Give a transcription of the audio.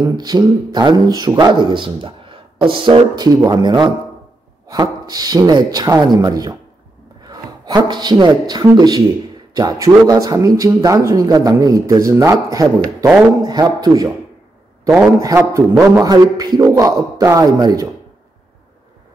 3인칭 단수가 되겠습니다. assertive 하면은 확신에 찬 이 말이죠. 확신에 찬 것이, 자, 주어가 3인칭 단수니까 당연히 does not have, don't have to죠. don't have to, 뭐뭐 할 필요가 없다 이 말이죠.